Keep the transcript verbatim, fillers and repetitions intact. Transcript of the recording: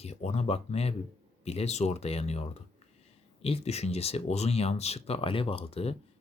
Ki ona bakmaya bile zor dayanıyordu. İlk düşüncesi Oz'un yanlışlıkla alev aldığı.